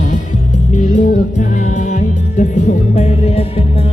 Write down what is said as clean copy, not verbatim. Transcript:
มีลูกชายจะส่งไปเรียนเป็น